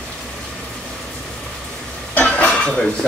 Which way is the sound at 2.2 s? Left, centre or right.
Left.